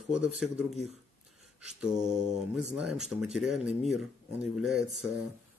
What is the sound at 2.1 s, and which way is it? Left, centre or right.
Mantra, right.